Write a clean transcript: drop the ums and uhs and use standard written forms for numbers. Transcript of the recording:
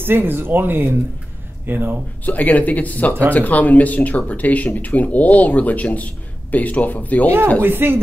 Thing is only in, you know. So again, I think it's a common misinterpretation between all religions based off of the Old Testament. We think.